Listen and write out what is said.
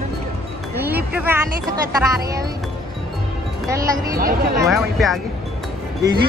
Lift में आने से कतरा रही है, अभी डर लग रही है लिफ्ट में। वो है वहीं पे आगे। इजी।